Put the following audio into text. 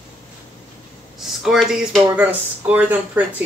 Score these, but we're going to score them pretty.